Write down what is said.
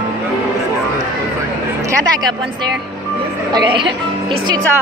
Can I back up one stair? Okay. He's too tall.